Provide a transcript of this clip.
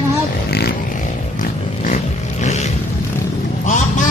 ครับ ออกมา